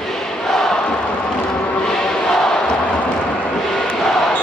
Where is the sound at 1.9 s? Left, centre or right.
Centre.